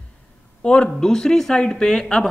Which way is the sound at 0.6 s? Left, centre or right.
Centre.